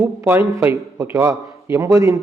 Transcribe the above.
2.5, ஓகேவா? 80.